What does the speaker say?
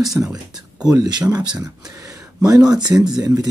سنوات، كل شمعة بسنة. My نقط sent the invitation.